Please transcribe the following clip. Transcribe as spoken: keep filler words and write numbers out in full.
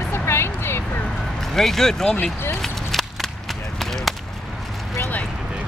What's the rain do for? Very good normally. Yeah, today was Really? Pretty good day.